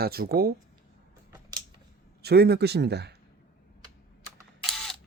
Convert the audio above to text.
주고 조이면 끝입니다.